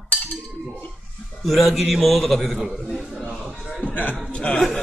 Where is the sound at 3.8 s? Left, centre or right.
Left.